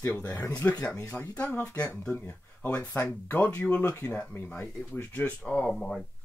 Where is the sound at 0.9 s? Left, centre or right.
Left.